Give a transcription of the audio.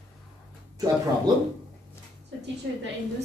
To a problem. So teacher, the induced